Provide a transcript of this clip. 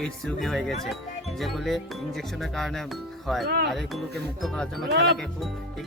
AIDS রোগী হয়ে গেছে, যেগুলি ইঞ্জেকশনের কারণে হয়। আর এগুলোকে মুক্ত করার জন্য খেলাকে খুব।